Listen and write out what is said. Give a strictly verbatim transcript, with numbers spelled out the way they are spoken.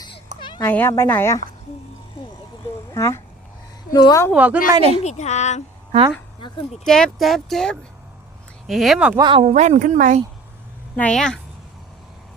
ไหนอะไปไหนอะ ฮะ หนูเอาหัวขึ้นไปเนี่ย ขึ้นผิดทาง ฮะ น้าขึ้นผิด เจ็บเจ็บเจ็บเอ๋บอกว่าเอาแว่นขึ้นไป ไหนอะ